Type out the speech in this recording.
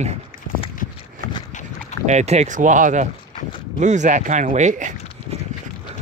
It takes a while to lose that kind of weight.